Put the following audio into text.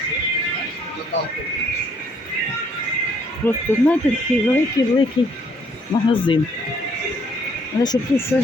Просто, знаєте, такий великий-великий магазин. Але щоб тут щось.